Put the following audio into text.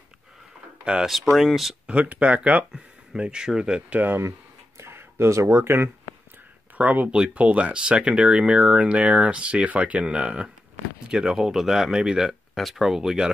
Springs hooked back up. Make sure that those are working. Probably pull that secondary mirror in there, see if I can get a hold of that. Maybe that's probably got a